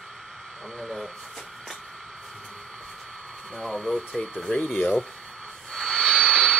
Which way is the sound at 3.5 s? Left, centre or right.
Left.